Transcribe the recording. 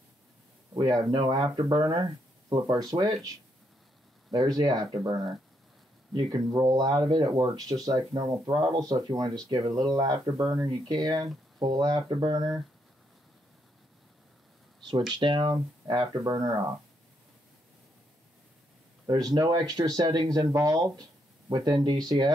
We have no afterburner. Flip our switch. There's the afterburner. You can roll out of it. It works just like normal throttle. So if you want to just give it a little afterburner, you can. Full afterburner. Switch down, afterburner off. There's no extra settings involved within DCS.